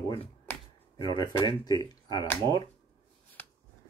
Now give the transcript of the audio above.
Bueno, en lo referente al amor.